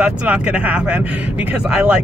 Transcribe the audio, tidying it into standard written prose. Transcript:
That's not gonna happen because I like